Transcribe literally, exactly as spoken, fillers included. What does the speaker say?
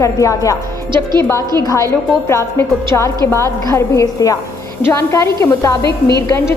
कर दिया गया, जबकि बाकी घायलों को प्राथमिक उपचार के बाद घर भेज दिया। जानकारी के मुताबिक मीरगंज।